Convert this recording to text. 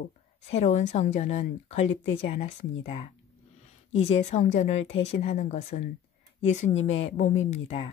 새로운 성전은 건립되지 않았습니다. 이제 성전을 대신하는 것은 예수님의 몸입니다.